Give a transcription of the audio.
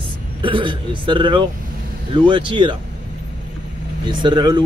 يسرعوا الوتيره، يسرعوا.